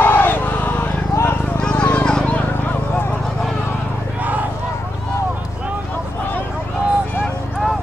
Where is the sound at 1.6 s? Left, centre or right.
Centre.